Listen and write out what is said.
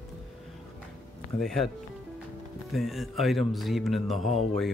They had the items even in the hallway.